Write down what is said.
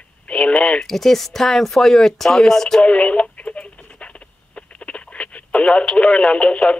Amen. It is time for your tears. I'm not worrying. I'm not worrying. I'm just a